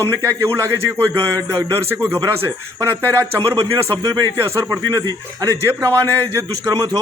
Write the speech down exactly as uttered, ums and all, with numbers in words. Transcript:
અમને ક્યાંક એવું લાગે છે કે કોઈ ગ- ડ- ડરશે, કોઈ ગભરાશે, પણ અત્યારે આ ચમરબંધીના શબ્દોની પણ એટલી અસર પડતી નથી અને જે પ્રમાણે જે દુષ્કર્મ થયો.